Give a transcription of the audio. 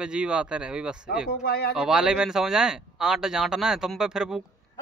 जी बात है रहे बस एक। और वाले मैंने समझ आए आट जाटना है तुम पे फिर।